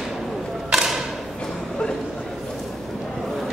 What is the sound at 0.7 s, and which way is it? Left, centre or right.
Mechanisms, centre.